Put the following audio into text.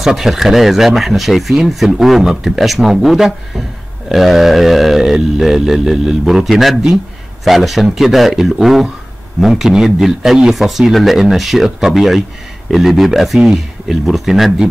سطح الخلايا زي ما إحنا شايفين. في ال O ما بتبقاش موجودة البروتينات دي، فعلشان كده ال O ممكن يدي لأي فصيلة، لأن الشيء الطبيعي اللي بيبقى فيه البروتينات دي.